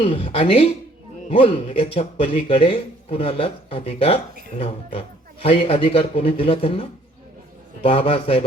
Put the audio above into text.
आणि मूल याच्या पलीकडे कुणालाच अधिकार नव्हता. हाही अधिकार कोणी दिला त्यांना? बाबासाहेब.